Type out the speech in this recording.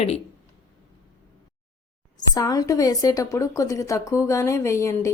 Ready. Salt వేసేటప్పుడు కొద్దిగా తక్కువగానే వేయండి.